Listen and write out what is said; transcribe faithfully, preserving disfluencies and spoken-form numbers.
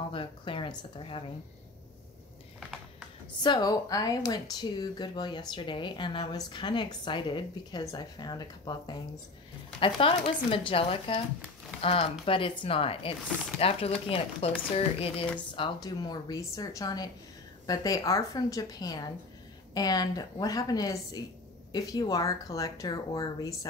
All the clearance that they're having. So I went to Goodwill yesterday and I was kind of excited because I found a couple of things. I thought it was Majolica, um, but it's not. It's after looking at it closer, it is, I'll do more research on it, but they are from Japan. And what happened is, if you are a collector or a reseller,